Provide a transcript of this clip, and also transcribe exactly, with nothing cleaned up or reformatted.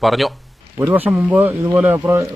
പറഞ്ഞു. ഒരു വർഷം മുമ്പ് ഇതുപോലെ അപ്പുറം.